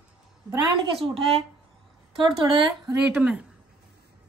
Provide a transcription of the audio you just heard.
Brand के suit है, थोड़े थोड़े रेट में।